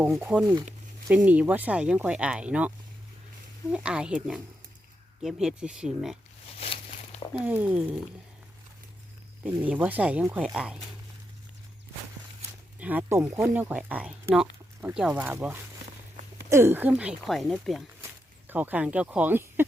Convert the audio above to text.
งคนเป็นหนี้บ่ใช้ยังค่อยอายเนาะ ไม่อายเฮ็ดหยัง เก็บเห็ดซื่อๆแหม เออ เป็นหนี้บ่ใช้ยังค่อยอาย หาต้มคนยังค่อยอายเนาะ พวกเจ้าว่าบ่ เออ คือให้ข่อยในเปียง เข้าข้างเจ้าของ